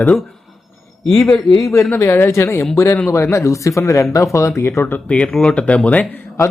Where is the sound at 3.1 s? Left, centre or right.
Left.